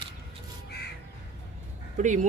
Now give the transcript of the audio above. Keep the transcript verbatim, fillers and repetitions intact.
ఇప్పుడు ఈ